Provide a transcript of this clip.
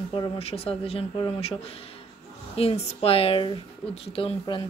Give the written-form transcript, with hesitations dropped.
পরামর্শ, সাজেশন পরামর্শ, ইন্সপায়ার উদ্ধৃত, অনুপ্রাণিত।